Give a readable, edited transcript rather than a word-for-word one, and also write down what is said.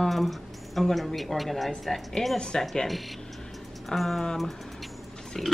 I'm going to reorganize that in a second. Let's see.